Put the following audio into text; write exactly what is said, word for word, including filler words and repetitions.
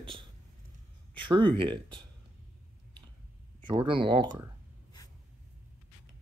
True hit. Jordan Walker.